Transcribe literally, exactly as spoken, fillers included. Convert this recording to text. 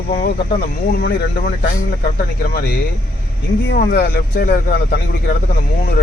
போகும்போது கரெக்டாக அந்த மூணு மணி ரெண்டு மணி டைமிங்கில் கரெக்டாக நிற்கிற மாதிரி இங்கேயும் அந்த லெஃப்ட் சைடில் இருக்கிற அந்த தண்ணி குடிக்கிற இடத்துக்கு அந்த மூணு.